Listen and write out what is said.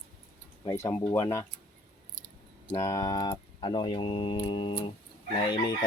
May isang buwan na na ano yung nainitan.